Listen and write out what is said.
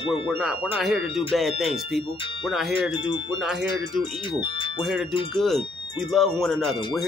We're not here to do bad things, people. We're not here to do evil. We're here to do good. We love one another. We're